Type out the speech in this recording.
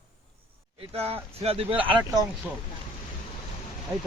এটা ছেঁড়াদ্বীপের আরেকটা অংশ। এইটা।